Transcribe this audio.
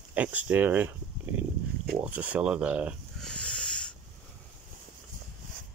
Exterior in water filler there.